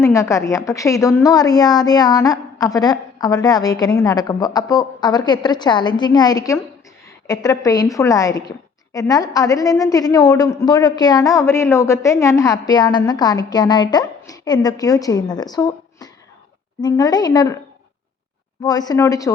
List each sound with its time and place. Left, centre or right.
0.0 s a woman's voice: centre
18.6 s a woman's voice: centre